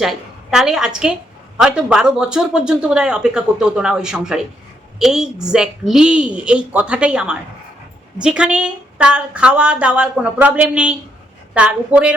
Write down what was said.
চাই, তাহলে আজকে হয়তো 12 বছর পর্যন্ত বোধহয় অপেক্ষা করতে হতো না ওই সংসারে। এক্স্যাক্টলি এই কথাটাই আমার। যেখানে তার খাওয়া দাওয়ার কোনো প্রবলেম নেই, তার উপরের।